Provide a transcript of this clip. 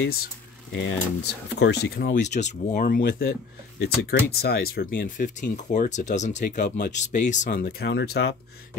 And of course, you can always just warm with it. It's a great size for being 15 quarts. It doesn't take up much space on the countertop.